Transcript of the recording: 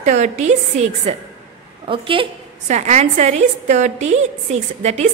36. Okay, so answer is 36. That is